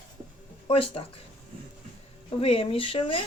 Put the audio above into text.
Ось так. Вимішали.